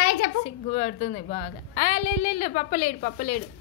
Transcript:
చెప్పు. సిగ్గుపడుతుంది బాగా. లేదు, పప్పలేడు పప్పలేడు.